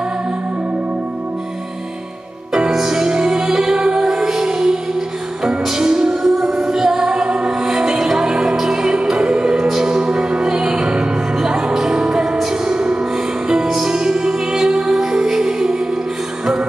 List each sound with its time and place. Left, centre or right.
2.7 s music: centre
13.5 s music: centre